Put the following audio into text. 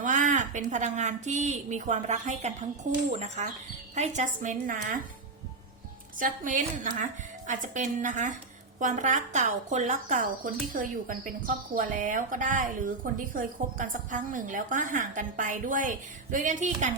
ว่าเป็นพลังงานที่มีความรักให้กันทั้งคู่นะคะไพ่ Judgment นะ Judgment นะคะอาจจะเป็นนะคะความรักเก่าคนรักเก่าคนที่เคยอยู่กันเป็นครอบครัวแล้วก็ได้ หรือคนที่เคยคบกันสักพักหนึ่งแล้วก็ห่างกันไปด้วยหน้าที่การ